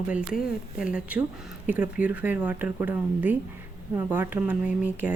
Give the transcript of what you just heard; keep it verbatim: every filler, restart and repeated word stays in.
వెళ్తే వెళ్ళొచ్చు. ఇక్కడ ప్యూరిఫైడ్ వాటర్ కూడా ఉంది. వాటర్ మనం ఏమి.